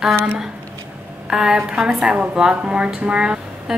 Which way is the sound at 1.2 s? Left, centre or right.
Centre.